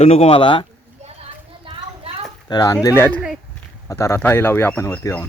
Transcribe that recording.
नको मला. तर आणलेले आहेत, आता रताळी लावूया आपण वरती जाऊन.